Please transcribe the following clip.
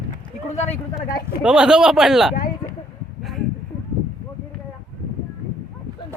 इकडून चला, इकडून चला गाय. दबा दबा पडला.